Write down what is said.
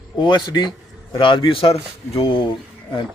OSD Rajveer sir जो।